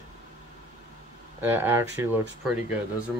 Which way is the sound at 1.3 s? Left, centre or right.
Centre.